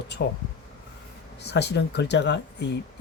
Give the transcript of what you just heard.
초. 사실은 글자가 이